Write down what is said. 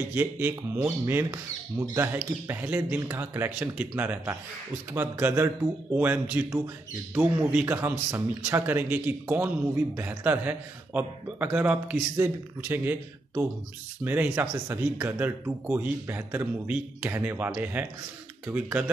ये एक मेन मुद्दा है कि पहले दिन का कलेक्शन कितना रहता है। उसके बाद गदर 2, OMG 2, ये दो मूवी का हम समीक्षा करेंगे कि कौन मूवी बेहतर है। और अगर आप किसी से भी पूछेंगे तो मेरे हिसाब से सभी गदर 2 को ही बेहतर मूवी कहने वाले हैं, क्योंकि गदर।